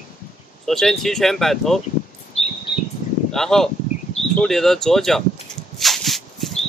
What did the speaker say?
首先提拳摆头，然后出你的左脚。